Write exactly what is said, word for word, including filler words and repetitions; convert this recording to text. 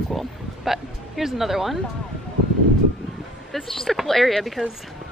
Cool. But here's another one. This is just a cool area because